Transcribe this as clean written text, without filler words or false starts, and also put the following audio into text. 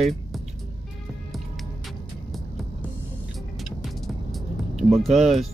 Because